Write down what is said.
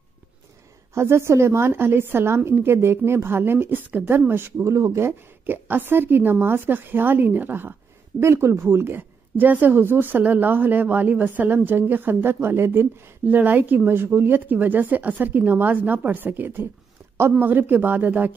हज़रत सुलेमान अलैहिस्सलाम इनके देखने भालने में इस कदर मशगूल हो गए कि असर की नमाज का ख्याल ही न रहा, बिल्कुल भूल गए। जैसे हुजूर सल्लल्लाहु अलैहि वसल्लम जंग खंदक वाले दिन लड़ाई की मशगूलियत की वजह से असर की नमाज ना पढ़ सके थे और मगरिब के बाद अदा।